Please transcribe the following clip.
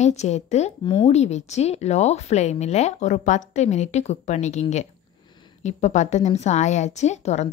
சேர்த்து மூடி வச்சு லோ ஃப்ளேமில் ஒரு 10 மினிட்டு குக் பண்ணிக்கிங்க. இப்போ 10 நிமிஷம் ஆயாச்சு, திறந்து.